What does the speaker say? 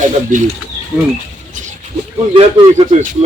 একটা বিল। স্কুল যেহেতু হয়েছে, তো স্কুলের।